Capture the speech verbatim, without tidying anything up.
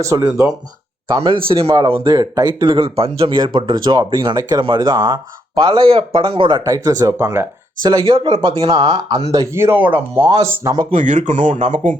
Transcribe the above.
சொல்லியிருந்தோம், தமிழ் சினிமாவில் வந்து டைட்டில்கள் பஞ்சம் ஏற்பட்டுருச்சோ அப்படின்னு நினைக்கிற மாதிரி தான் பழைய படங்களோட டைட்டில்ஸ் வைப்பாங்க. சில ஹீரோக்கள் பார்த்தீங்கன்னா அந்த ஹீரோவோட மாஸ் நமக்கும் இருக்கணும், நமக்கும்.